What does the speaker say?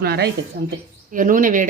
అవుతుంది అంతే. ఇక నూనె వేడి.